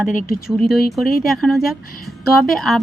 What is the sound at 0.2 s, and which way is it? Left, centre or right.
Speech, left.